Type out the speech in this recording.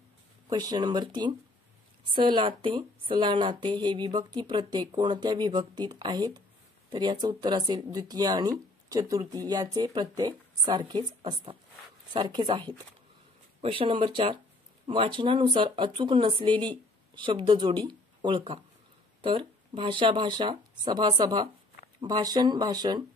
Question number 3, सलाते सलानाते हे विभक्ती प्रत्यय कोणत्या विभक्तीत आहेत? तर याचं उत्तर असेल द्वितीय आणि चतुर्थी याचे प्रत्यय सारखेच असतात, सारखेच आहेत. क्वेश्चन नंबर 4, वाचनानुसार अचूक नसलेली शब्दजोडी ओळखा. तर भाषा भाषा, सभा सभा, भाषण भाषण.